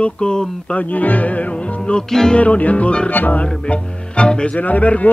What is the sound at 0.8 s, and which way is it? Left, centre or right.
Speech, left.